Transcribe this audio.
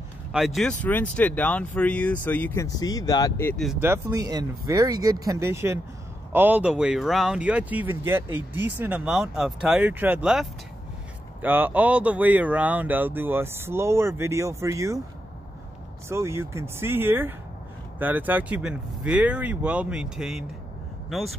I just rinsed it down for you so you can see that it is definitely in very good condition all the way around. You actually even get a decent amount of tire tread left all the way around. I'll do a slower video for you so you can see here that it's actually been very well maintained. No